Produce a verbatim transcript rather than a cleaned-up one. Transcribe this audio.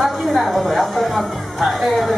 さっきみたいなことをやっております。はい。えーと。